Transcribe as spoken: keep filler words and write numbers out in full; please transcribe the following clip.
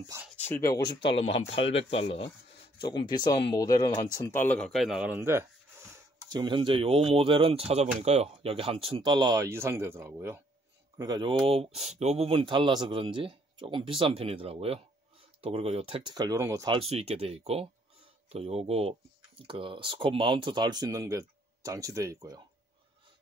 칠백오십 달러면 한 팔백 달러, 조금 비싼 모델은 한 천 달러 가까이 나가는데 지금 현재 요 모델은 찾아보니까요, 여기 한 천 달러 이상 되더라고요. 그러니까 요, 요 부분이 달라서 그런지 조금 비싼 편이더라고요. 또 그리고 요 tactical 요런 거 달 수 있게 돼 있고, 또 요거 그 scope mount 달 수 있는 게 장치되어 있고요.